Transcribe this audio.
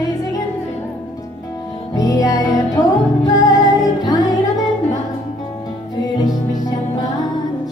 Eisigen Wind, wie eine Puppe, die keiner mehr mag, fühl ich mich an.